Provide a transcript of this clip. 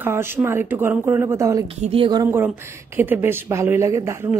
খাওয়ার সময় আরেকটু গরম করে নেবো, তাহলে ঘি দিয়ে গরম গরম খেতে বেশ ভালোই লাগে, দারুণ।